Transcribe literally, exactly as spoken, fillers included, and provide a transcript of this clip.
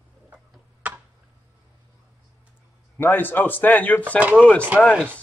Nice. Oh, Stan, you have Saint Louis. Nice.